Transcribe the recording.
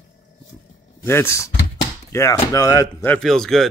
That's, yeah, no, that feels good.